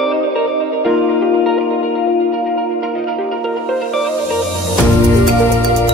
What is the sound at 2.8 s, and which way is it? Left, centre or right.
Music, centre.